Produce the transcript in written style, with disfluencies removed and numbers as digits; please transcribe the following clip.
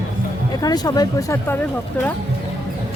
এখানে সবাই প্রসাদ পাবে ভক্তরা।